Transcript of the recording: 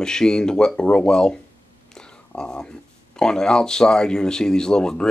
Machined real well. On the outside, you're going to see these little